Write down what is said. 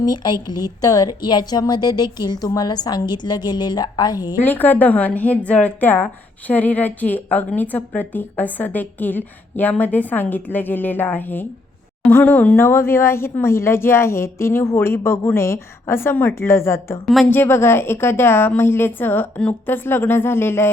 मी ऐकली तर याच्यामध्ये देखील तुम्हाला सांगितलं गेलेलं आहे, होलिका दहन हे जळत्या शरीराची अग्नीचं प्रतीक असं देखील यामध्ये सांगितलं गेलेलं आहे. म्हणून नवविवाहित महिला जी आहे तिने होळी बघू नये असं म्हटलं जातं. म्हणजे बघा, एखाद्या महिलेचं नुकतंच लग्न झालेलं आहे.